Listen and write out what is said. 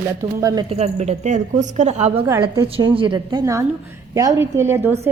ತುಂಬ ಮೆತ್ತಗಾಗಿಬಿಡುತ್ತೆ. ಅದಕ್ಕೋಸ್ಕರ ಆವಾಗ ಅಳತೆ ಚೇಂಜ್ ಇರುತ್ತೆ. ನಾನು ಯಾವ ರೀತಿಯಲ್ಲಿ ದೋಸೆ.